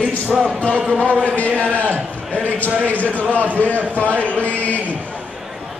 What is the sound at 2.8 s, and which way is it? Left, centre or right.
Chant, left.